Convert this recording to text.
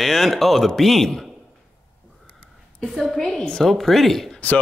And, oh, the beam. It's so pretty. So pretty. So